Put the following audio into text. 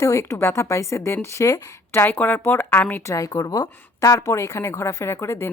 একটু ব্যথা পাইছে। দেন সে ট্রাই করার পর আমি ট্রাই করব। তারপর এখানে ঘোরাফেরা করে দেন।